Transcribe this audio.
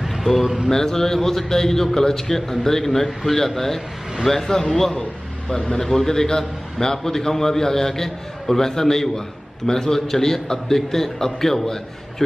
और मैंने सोचा कि हो सकता है कि जो क्लच के अंदर एक नट खुल जाता है वैसा हुआ हो, पर मैंने खोल के देखा, मैं आपको दिखाऊंगा अभी आगे आके, और वैसा नहीं हुआ। तो मैंने सोचा चलिए अब देखते हैं अब क्या हुआ है।